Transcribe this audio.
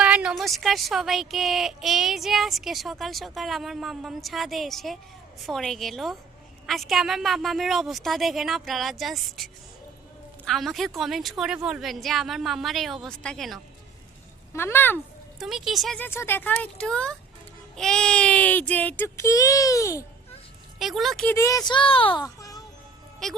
নমস্কার সবাইকে। এই যে আজকে সকাল সকাল আমার মাম্মাম ছাদে এসে পড়ে গেল। আজকে আমার মাম্মামের অবস্থা দেখেন আপনারা, জাস্ট আমাকে কমেন্ট করে বলবেন যে আমার মাম্মার এই অবস্থা কেন। মাম্মাম, তুমি কি সেজেছো দেখাও একটু। এই যে একটু কি, এগুলো কি দিয়েছো?